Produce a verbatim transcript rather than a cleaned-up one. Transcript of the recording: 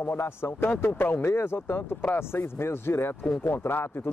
Acomodação, tanto para um mês ou tanto para seis meses direto com um contrato e tudo.